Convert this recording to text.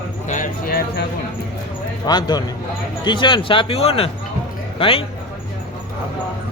વાંધો નહીં. કિશન, ચા પીવો ને કઈ?